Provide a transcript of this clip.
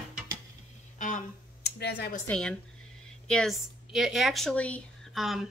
But as I was saying, is it actually,